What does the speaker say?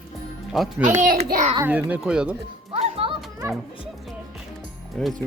Atmıyorum. Hayır. Yerine koyalım. Baba, bunlar yumuşacık. Evet.